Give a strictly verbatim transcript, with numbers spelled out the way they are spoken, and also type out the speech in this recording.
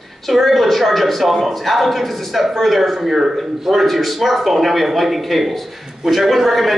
So we were able to charge up cell phones. Apple took this a step further from your, and brought it to your smartphone. Now we have lightning cables, which I wouldn't recommend.